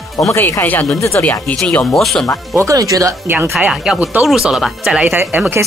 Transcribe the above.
我们可以看一下轮子这里啊，已经有磨损了。我个人觉得两台啊，要不都入手了吧，再来一台 MK。